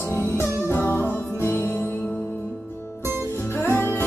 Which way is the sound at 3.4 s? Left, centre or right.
Left.